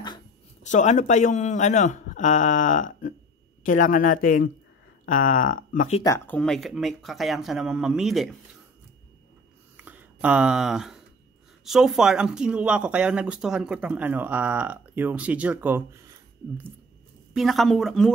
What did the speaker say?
So ano pa yung kailangan nating makita kung may kakayahan ka naman mamili. So far, ang kinuha ko, kaya nagustuhan ko tong yung sigil ko, pinakamura.